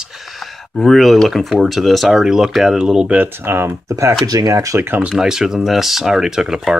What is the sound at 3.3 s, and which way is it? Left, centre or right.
Speech, right.